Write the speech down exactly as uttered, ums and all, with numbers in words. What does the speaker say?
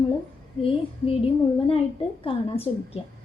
നമ്മൾ ഈ വീഡിയോ മുഴുവനായിട്ട് കാണാൻ ശ്രമിക്കുക.